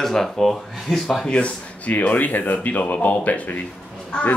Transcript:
For these 5 years, she already had a bit of a bald patch already. This